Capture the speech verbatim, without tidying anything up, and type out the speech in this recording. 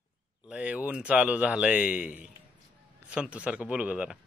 लय ऊन चालू झालंय. संतू सारखं बोलू का जरा?